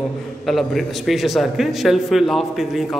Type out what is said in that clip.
நல்லா ஸ்பேஷியஸாக இருக்குது. Shelf, loft இதுலேயும்.